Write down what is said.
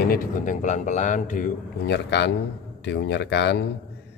Ini digunting pelan-pelan, diunyerkan, diunyerkan.